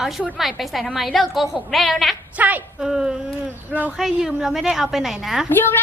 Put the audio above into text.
เอาชุดใหม่ไปใส่ทำไมเลิกโกหกได้แล้วนะ ใช่ เออ เราแค่ยืมเราไม่ได้เอาไปไหนนะ ยืมแล้ว